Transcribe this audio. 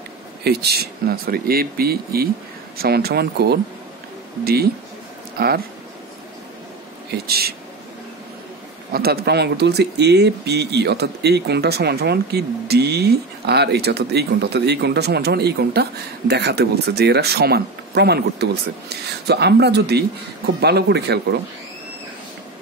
H না sorry APE সমান সমান কোণ DRH। অর্থাৎ প্রমাণ করতে বলছে APE, অর্থাৎ এই কোণটা সমান সমান কি DRH, অর্থাৎ এই কোণটা, অর্থাৎ এই কোণটা সমান সমান এই কোণটা দেখাতে বলছে যে এরা সমান, প্রমাণ করতে বলছে। তো আমরা যদি খুব ভালো করে খেয়াল করো।